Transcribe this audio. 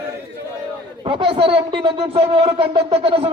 Professor MD Nanjundaswamy ಅವರು ಕಂಡಂತ ಕನಸು.